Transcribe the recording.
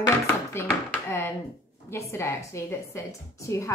I read something yesterday actually that said to